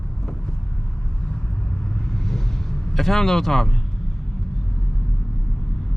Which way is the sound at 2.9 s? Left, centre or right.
Centre.